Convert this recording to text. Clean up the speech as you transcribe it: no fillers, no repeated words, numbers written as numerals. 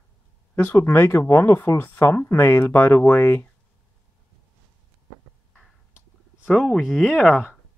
This would make a wonderful thumbnail, by the way. So yeah.